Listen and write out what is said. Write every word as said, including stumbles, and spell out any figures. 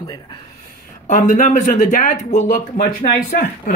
Later. Um, the numbers on the dot will look much nicer, but